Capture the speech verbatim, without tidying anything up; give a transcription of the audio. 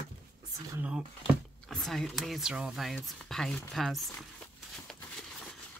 Let's have a look. So these are all those papers.